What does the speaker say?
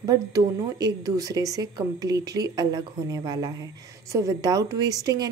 But दोनों एक दूसरे से कम्प्लीटली अलग होने वाला है। So without wasting.